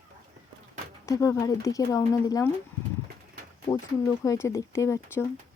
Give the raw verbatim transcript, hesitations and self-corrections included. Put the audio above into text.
তারপর বাড়ির দিকে রওনা দিলাম। প্রচুর লোক হয়েছে, দেখতেই পাচ্ছ।